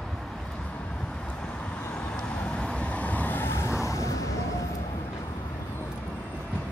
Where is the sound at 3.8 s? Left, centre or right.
Left.